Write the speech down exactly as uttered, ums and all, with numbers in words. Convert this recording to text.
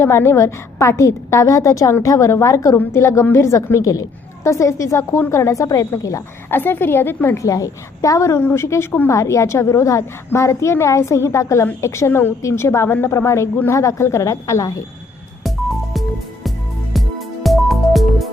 मानेवर, पाठीत, डाव्या हाताच्या अंगठ्यावर वार करून तिला गंभीर जखमी केले. तसेच तिचा खून करण्याचा प्रयत्न केला, असे फिर्यादीत म्हटले आहे. त्यावरून ऋषिकेश कुंभार याच्या विरोधात भारतीय न्याय संहिता कलम एकशे नऊ, तीनशे बावन्न प्रमाणे गुन्हा दाखल करण्यात आला आहे.